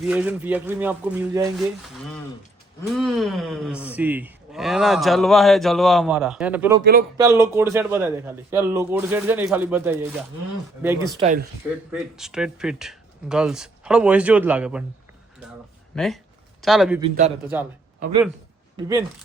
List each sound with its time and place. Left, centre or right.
0.0 s speech: centre
2.9 s a man's voice: centre
11.2 s a man's voice: right
11.9 s speech: centre
16.0 s a sound: centre
17.0 s a man's voice: right
17.5 s speech: centre
18.8 s a man's voice: centre